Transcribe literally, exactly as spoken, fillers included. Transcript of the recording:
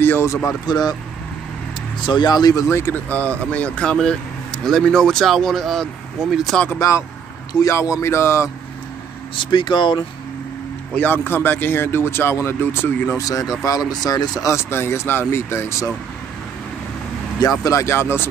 Videos I'm about to put up. So y'all leave a link in the, uh, I mean a comment, and let me know what y'all wanna uh, want me to talk about, who y'all want me to uh, speak on. Or y'all can come back in here and do what y'all wanna do too, you know what I'm saying? 'Cause if all I'm concerned, it's a us thing, it's not a me thing. So y'all feel like y'all know some